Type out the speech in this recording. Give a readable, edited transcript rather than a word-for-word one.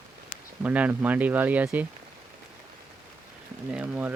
મંડાણ માંડી વાળ્યા છે. અને અમારે.